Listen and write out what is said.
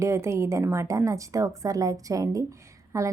అయితే ఇదనమాట. నచ్చితే ఒకసారి లైక్ చేయండి. అలా.